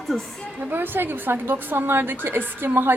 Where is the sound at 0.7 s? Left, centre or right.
Right.